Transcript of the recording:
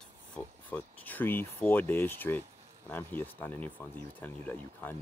For 3-4 days straight. And I'm here standing in front of you telling you that you can.